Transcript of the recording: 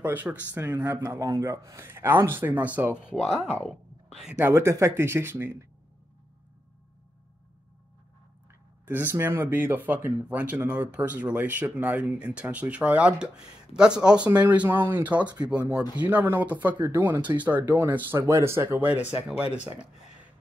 Probably sure, because it didn't even happen that long ago. And I'm just thinking to myself, wow. Now, what the fuck does this mean? Does this mean I'm going to be the fucking wrench in another person's relationship and not even intentionally try? That's also the main reason why I don't even talk to people anymore, because you never know what the fuck you're doing until you start doing it. It's just like, wait a second, wait a second, wait a second.